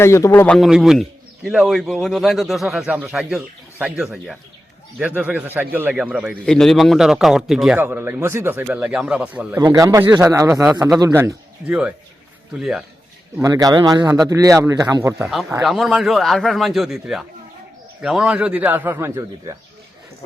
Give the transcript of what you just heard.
এত বড় বাঙ্গন হইব নি? কিলা ওই লাইন তো দর্শক আছে, আমরা সাহায্য সাহায্য চাইয়া দেশ দর্শক আছে, সাহায্য লাগে আমরা বাইরে। এই নদী ভাঙ্গনটা রক্ষা করতে গিয়া। রক্ষা করার লাগে, মসজিদ বাঁচাইবার লাগে, আমরা বাঁচবার লাগে। এবং গ্রামবাসীদের আমরা চান্দা তুলতানি? জি হয়, তুলিয়ার। মানে গ্রামের মানুষের চান্দা তুলিয়ে আপনি এটা কাম করতা? গ্রামের মানুষ আশপাশ মানুষও দিতরা, গ্রামের মানুষও দিতরা, আশপাশ মানুষও দিতরা।